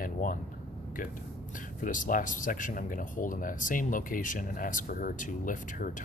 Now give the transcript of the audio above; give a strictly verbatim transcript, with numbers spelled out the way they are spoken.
And one. Good. For this last section, I'm gonna hold in that same location and ask for her to lift her